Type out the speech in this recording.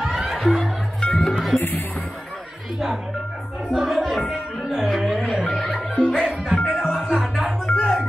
Jangan kasar sama Desti, nih. Eh, tak ada awak ladang, mesti.